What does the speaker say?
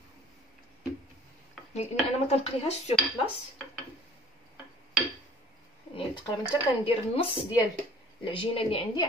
يعني أنا ما كنقليهاش sur place، يعني تقريبا حتى كندير النص ديال العجينة اللي عندي.